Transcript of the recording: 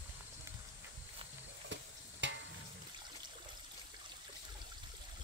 (no speech)